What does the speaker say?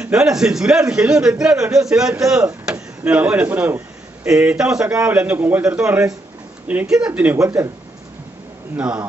Nos van a censurar, dije yo, no entraron, no se va todo. No, bueno, estamos acá hablando con Walter Torres. ¿Qué edad tenés, Walter? No.